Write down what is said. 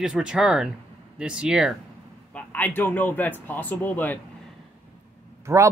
His return this year. But I don't know if that's possible, but probably.